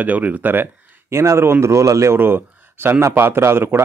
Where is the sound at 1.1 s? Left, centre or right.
Right.